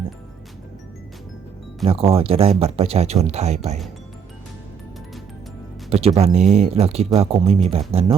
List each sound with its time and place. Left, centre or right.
1.8 s speech: centre
5.9 s speech: centre